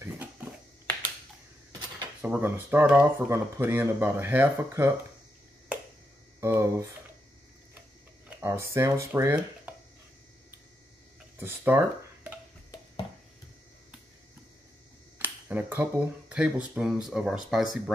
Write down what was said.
So we're going to start off, we're going to put in about a half a cup of our sandwich spread to start, and a couple tablespoons of our spicy brown.